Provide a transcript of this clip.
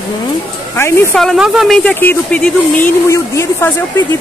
Aí me fala novamente aqui do pedido mínimo e o dia de fazer o pedido.